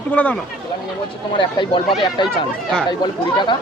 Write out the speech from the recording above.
একটু বলে দাও না। খেলার নিয়ম হচ্ছে তোমার একটাই বল পাবে, একটাই চান্স, একটাই বল 20 টাকা।